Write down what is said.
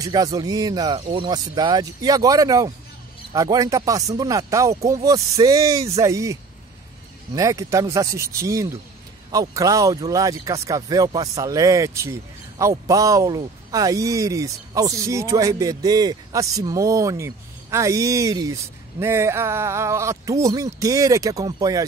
De gasolina ou numa cidade. E agora não. Agora a gente está passando o Natal com vocês aí, né, que está nos assistindo. Ao Cláudio lá de Cascavel com a Salete, ao Paulo, a Iris, ao Sítio RBD, a Simone, a Iris, né, a turma inteira que acompanha a